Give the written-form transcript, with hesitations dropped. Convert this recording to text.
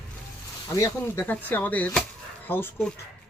আমি এখন দেখাচ্ছি আমাদের হাউস কোট।